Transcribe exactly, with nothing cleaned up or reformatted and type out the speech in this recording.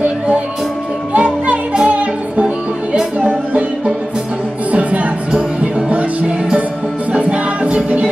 Take what you can get, baby, 'cause honey, you're gonna lose. Sometimes you only get one chance. Sometimes you can get.